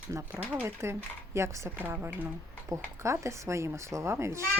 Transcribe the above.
Направити, як все правильно, погукати своїми словами від.